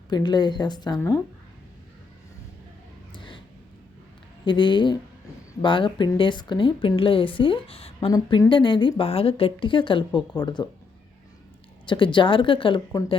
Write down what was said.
పిండిలో వేసేస్తాను. ఇది బాగా పిండేసుకుని పిండిలో వేసి మనం పిండి అనేది బాగా గట్టిగా కలుపుకోకూడదు, చక్కగా జారుగా కలుపుకుంటే.